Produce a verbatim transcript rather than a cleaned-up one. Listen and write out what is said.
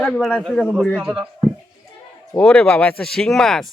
ওরে বাবা, আচ্ছা শিং মাছ।